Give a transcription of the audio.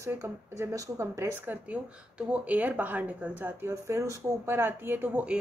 जब मैं उसको कंप्रेस करती हूँ तो वो एयर बाहर निकल जाती है और फिर उसको ऊपर आती है तो वो एयर।